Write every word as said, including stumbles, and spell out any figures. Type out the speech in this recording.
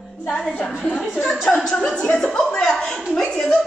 你咋得整？这整整出节奏了呀？你没节奏。